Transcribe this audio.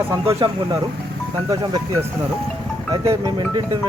సంతోషంగా ఉన్నారు, సంతోషం వ్యక్తం చేస్తున్నారు. అయితే మేము ఇంటింటి.